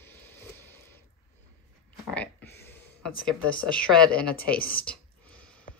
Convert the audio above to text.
All right, let's give this a shred and a taste.